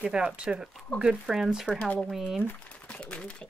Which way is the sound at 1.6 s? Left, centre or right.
Centre.